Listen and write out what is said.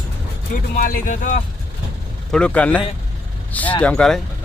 છૂટ માર લીધો તો. થોડુંક કર ને, કેમ કરે?